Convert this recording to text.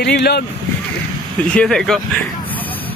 Daily vlog ये देखो।